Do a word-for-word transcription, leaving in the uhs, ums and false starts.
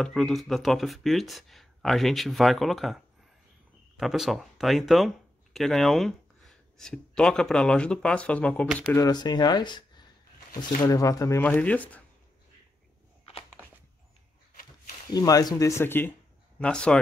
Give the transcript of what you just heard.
Produto da Top of Beards, a gente vai colocar. Tá, pessoal? Tá aí então, quer ganhar um? Se toca para a loja do Passo, faz uma compra superior a cem reais, você vai levar também uma revista. E mais um desses aqui na sorte.